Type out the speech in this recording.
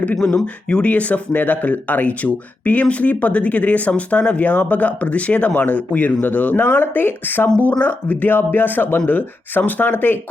സംഘടിപ്പിക്കുമെന്നും UDSF നേതാക്കൾ അറിയിച്ചു. PM Shri പദ്ധതിക്കെതിരെ സംസ്ഥാന വ്യാപക പ്രതിഷേധമാണ് ഉയരുന്നത്. നാളത്തെ സമ്പൂർണ്ണ വിദ്യാഭ്യാസ ബന്ദ് സംസ്ഥാനത്തെ